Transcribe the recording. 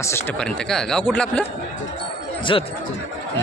65पर्यंत का? गाव कुठलं आपलं? जत.